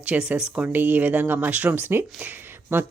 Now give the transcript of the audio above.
చేసేసుకోండి. ఈ విధంగా మష్రూమ్స్ని మొత్తం.